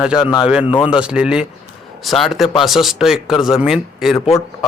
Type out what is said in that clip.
नावे नोंद असलेली 60 ते 65 एकर जमीन एअरपोर्ट.